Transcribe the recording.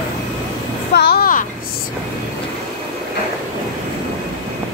False.